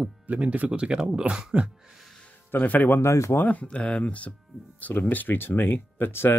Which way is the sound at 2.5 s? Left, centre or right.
Left.